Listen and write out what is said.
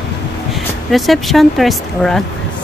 Reception restaurant.